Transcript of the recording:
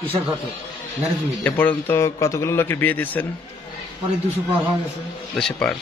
তুষার ঘটক, marriage media. এ পর্যন্ত কতগুলো লোকের বিয়ে দিচ্ছেন? পরে 200 পার হয়ে গেছে। 200 পার।